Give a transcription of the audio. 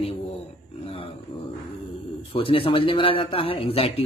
वो सोचने समझने में रह जाता है, एंग्जाइटी।